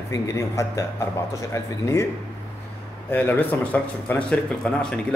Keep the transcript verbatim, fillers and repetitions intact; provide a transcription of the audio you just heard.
ألفين جنيه وحتى أربعتاشر ألف جنيه. آه، لو لسه ما اشتركتش في القناة اشترك في القناة عشان يجيلك.